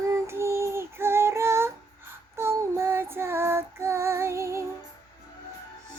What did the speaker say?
ที่เคยรัก ต้องมาจากไกล